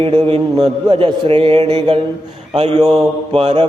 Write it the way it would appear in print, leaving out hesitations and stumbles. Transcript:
മധ്വജശ്രേണികൾ. അയ്യോ.